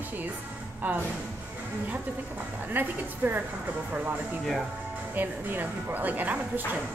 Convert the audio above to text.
Species, you have to think about that. And I think it's very uncomfortable for a lot of people. Yeah. And, you know, people are like, and I'm a Christian.